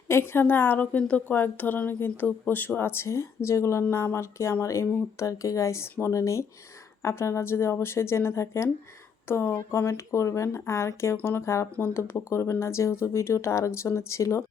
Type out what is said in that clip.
এখানে আরও কিন্তু কয়েক ধরনের কিন্তু পশু আছে, যেগুলোর নাম আর কি আমার এই মুহূর্তে আর কি গাইস মনে নেই। আপনারা যদি অবশ্যই জেনে থাকেন তো কমেন্ট করবেন, আর কেউ কোনো খারাপ মন্তব্য করবেন না, যেহেতু ভিডিওটা আরেকজনের ছিল।